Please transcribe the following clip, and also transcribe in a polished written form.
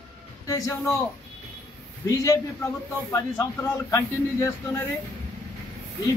దేశంలో బీజేపీ ప్రభుత్వం 10 సంవత్సరాలు కంటిన్యూ చేస్తున్నది. ఈ